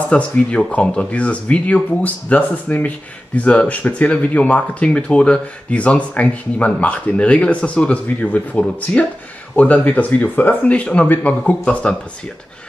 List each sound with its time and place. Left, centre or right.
0.1 s speech: centre